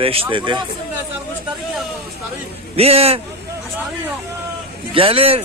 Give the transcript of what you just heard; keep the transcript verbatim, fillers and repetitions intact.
Beş dedi. Niye? Gelir.